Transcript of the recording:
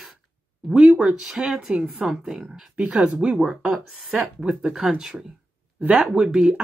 We were chanting something because we were upset with the country. That would be,